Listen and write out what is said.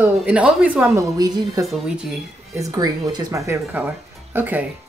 And the only reason why I'm a Luigi because Luigi is green, which is my favorite color. Okay.